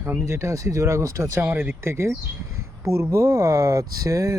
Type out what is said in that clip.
আমি যেটা আছি জোরারগঞ্জটা হচ্ছে আমার এদিক থেকে পূর্ব হচ্ছে।